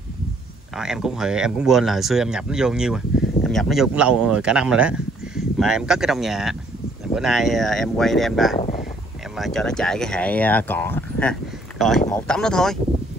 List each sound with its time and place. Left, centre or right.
0.7 s speech: centre
8.5 s speech: left
9.3 s speech: centre